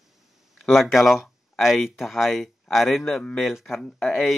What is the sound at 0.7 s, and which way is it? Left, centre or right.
Speech, centre.